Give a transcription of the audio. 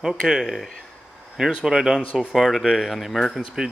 Okay, here's what I've done so far today on the American Speed.